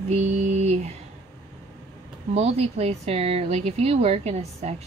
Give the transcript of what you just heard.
The multiplacer, like if you work in a section